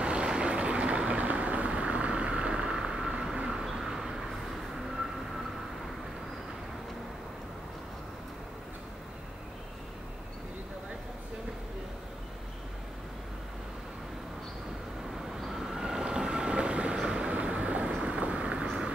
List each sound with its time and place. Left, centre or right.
0.0 s vehicle: centre
15.4 s train: centre
18.7 s a sound: centre